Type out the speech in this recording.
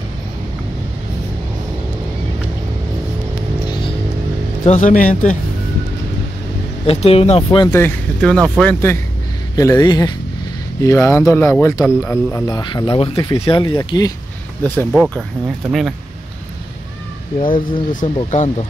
Entonces, mi gente, esta es una fuente, esta es una fuente que le dije, y va dando la vuelta al agua artificial, y aquí desemboca en esta, miren, y va desembocando.